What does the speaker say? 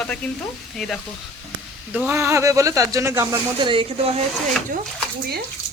পাতা কিন্তু এই দেখো ধোয়া হবে বলে তার জন্য গামলার মধ্যে রেখে দেওয়া হয়েছে, এই যে গুঁড়িয়ে।